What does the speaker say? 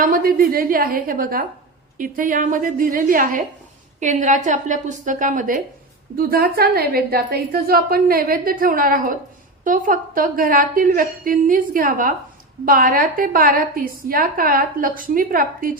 यामध्ये दिलेली आहे. हे बघा, इथे यामध्ये दिलेली आहे केंद्राच्या आपल्या पुस्तकामध्ये दुधाचा नैवेद्य. आता इथं जो आपण नैवेद्य ठेवणार आहोत तो फक्त घरातील व्यक्तींनीच घ्यावा. 12 ते 12:30 या काळात लक्ष्मी प्राप्तीची.